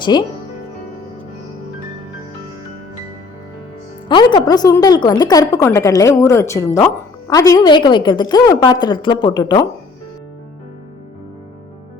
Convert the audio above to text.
அதுக்கப்புறம் சுண்டலுக்கு வந்து கருப்பு கொண்டக்கடலையை ஊற வச்சுருந்தோம். அதையும் வேக வைக்கிறதுக்கு ஒரு பாத்திரத்தில் போட்டுட்டோம்.